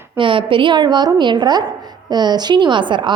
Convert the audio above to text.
பெரியாழ்வாரும் ஏழ்றார், Srinivasar.